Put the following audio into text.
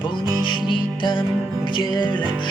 Ponieśli tam, gdzie lepszy.